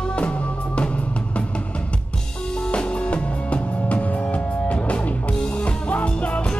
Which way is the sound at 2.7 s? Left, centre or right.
Left.